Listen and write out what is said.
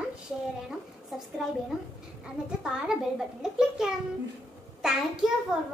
Share ചെയ്യണം, subscribe ചെയ്യണം, എന്നിട്ട് താഴെ ബെൽ ബട്ടണിൽ ക്ലിക്ക് ചെയ്യണം. Thank you for.